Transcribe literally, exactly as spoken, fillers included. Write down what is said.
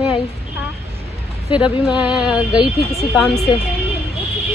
आई। फिर अभी मैं गई थी किसी काम से।